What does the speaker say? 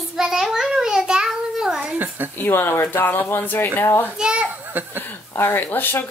But I want to wear that ones. You want to wear Donald ones right now? Yep. All right, let's show.